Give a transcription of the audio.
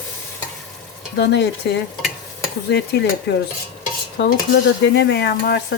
Dana eti, kuzu etiyle yapıyoruz. Tavukla da denemeyen varsa.